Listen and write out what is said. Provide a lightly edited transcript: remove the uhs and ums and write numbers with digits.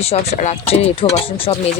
সব রাত্রের এঁঠো বাসন সব মেজে।